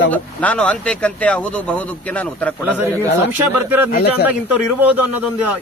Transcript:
ನಾನು ಅಂತೆ ಕಂತೆ ಹೌದು ಬಹುದಕ್ಕೆ ನಾನು ಉತ್ತರ ಕೊಡಲ್ಲ. ಸರ್, ಈಗ ಸಂಶಯ ಬರ್ತಿರೋದು ನಿಜ ಅಂದಾಗ ಇಂಥವ್ರು ಇರಬಹುದು ಅನ್ನೋದೊಂದು.